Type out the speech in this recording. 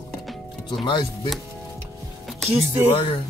It's a nice big juicy burger.